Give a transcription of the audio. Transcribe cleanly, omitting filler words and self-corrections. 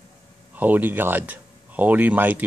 Holy God, Holy Mighty.